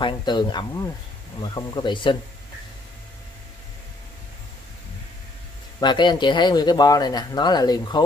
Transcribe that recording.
Khoang tường ẩm mà không có vệ sinh. Và cái anh chị thấy nguyên cái bo này nè, nó là liền khối.